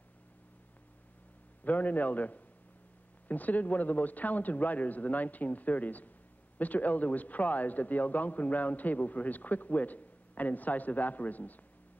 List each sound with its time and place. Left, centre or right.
1.6 s a man's voice: left